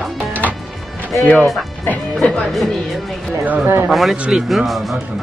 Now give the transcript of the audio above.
Yo. Han var litt sliten.